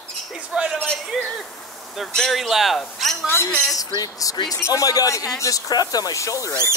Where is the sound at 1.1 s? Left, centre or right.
Centre.